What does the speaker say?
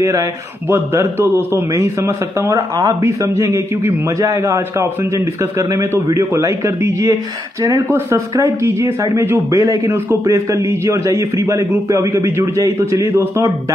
दे रहा है, वो दर्द तो दोस्तों मैं ही समझ सकता हूं और आप भी समझेंगे, क्योंकि मजा आएगा आज का option chain discuss करने में। तो वीडियो को लाइक कर दीजिए, चैनल को सब्सक्राइब कीजिए, साइड में जो बेल आइकन है उसको प्रेस कर लीजिए और जाइए फ्री वाले ग्रुप पे अभी कभी जुड़ जाइए। तो चलिए दोस्तों।